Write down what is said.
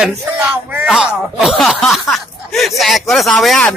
Oh. Seekor sawean.